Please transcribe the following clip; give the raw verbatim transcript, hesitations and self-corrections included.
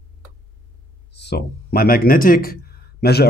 So my magnetic measure.